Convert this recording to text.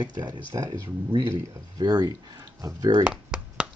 That is. That is really a very